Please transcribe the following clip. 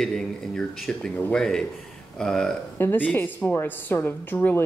Hitting and you're chipping away. In this case, more it's sort of drilling.